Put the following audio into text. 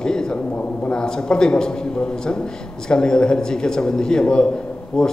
बनाएको छ, प्रत्येक वर्ष बनाउँछन्। त्यस कारणले गर्दाखेरि चाहिँ के छ भनेदेखि अब।